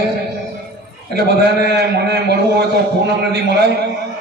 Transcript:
એટલે બધાને મને મળવું હોય તો પૂનમ નદી મળાય.